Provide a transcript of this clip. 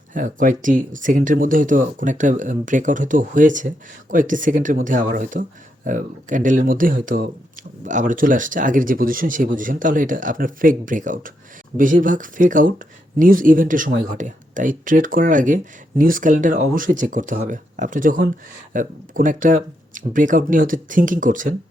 হ্যাঁ, কয়েকটি সেকেন্ডের মধ্যে হয়তো কোনো একটা ব্রেকআউট হয়তো হয়েছে, কয়েকটি সেকেন্ডের মধ্যে আবার হয়তো ক্যান্ডেলের মধ্যে হয়তো আবার চলে আসছে আগের যে পজিশন সেই পজিশন, তাহলে এটা আপনার ফেক ব্রেকআউট। বেশিরভাগ fake out news ইভেন্টের সময় ঘটে, তাই ট্রেড করার আগে নিউজ ক্যালেন্ডার অবশ্যই চেক করতে হবে। আপনি যখন কোনো একটা ব্রেকআউট নিয়ে হয়তো থিঙ্কিং করছেন।